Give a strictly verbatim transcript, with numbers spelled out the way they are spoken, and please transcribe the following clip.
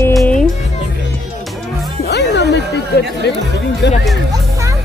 Ay, no me pica.